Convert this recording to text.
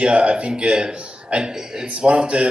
I think, and it's one of the